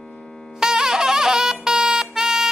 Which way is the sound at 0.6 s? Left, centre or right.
Centre.